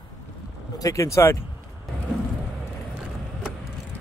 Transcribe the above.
We'll take you inside.